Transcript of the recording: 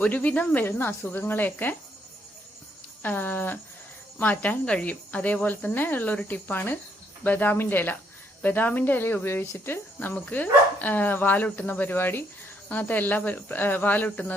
ഒരുവിധം വരുന്ന അസുഖങ്ങളെയൊക്കെ മാറ്റാൻ കഴിയും. അതേപോലെ തന്നെ ഉള്ളൊരു ടിപ്പാണ് ബദാമിന്റെ ഇല. ബദാമിന്റെ ഇല ഉപയോഗിച്ചിട്ട് നമുക്ക് വാലൊട്ടുന്ന പരിപാടി, അങ്ങനത്തെ എല്ലാ വാലൊട്ടുന്നത്.